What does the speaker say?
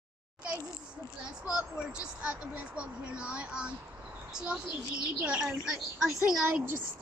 Guys, this is the Blesbok. We're just at the Blesbok here now, and it's a lovely view, but I think I just